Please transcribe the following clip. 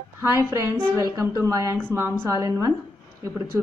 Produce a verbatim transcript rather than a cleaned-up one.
Hi friends, welcome to Mayank's Moms All in One. ఇప్పుడు చూ.